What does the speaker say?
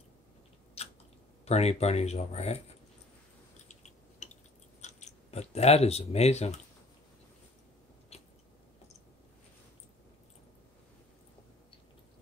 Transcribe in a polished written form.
Bernie Bunny's alright. But that is amazing.